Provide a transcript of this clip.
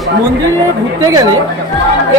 মন্দিরে ঢুকতে গেলে।